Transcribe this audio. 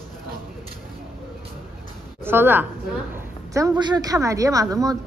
嫂子，咱们不是看买碟吗？怎么？